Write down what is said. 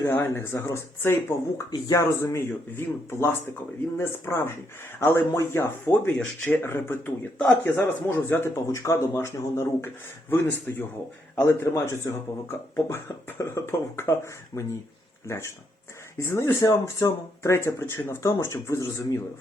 Реальних загроз. Цей павук, я розумію, він пластиковий, він не справжній. Але моя фобія ще репетує. Так, я зараз можу взяти павучка домашнього на руки, винести його. Але, тримаючи цього павука, мені лячно. І зізнаюся вам в цьому. Третя причина в тому, щоб ви зрозуміли.